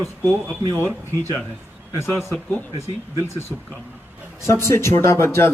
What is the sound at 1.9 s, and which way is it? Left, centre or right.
Speech, left.